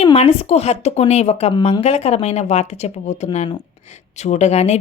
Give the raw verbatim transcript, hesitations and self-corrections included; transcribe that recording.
మనసుకు హత్తుకునే ఒక మంగళకరమైన వార్త చెప్పబోతున్నాను. చూడగానే.